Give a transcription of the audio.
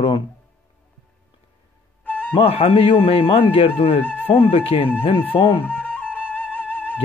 Ma hemi yo meyman gerdûn id, fom bikên, hin fom.